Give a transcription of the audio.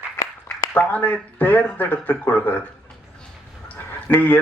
தானே தேர்ந்தெடுத்துக் கொள்கிறது. நீ.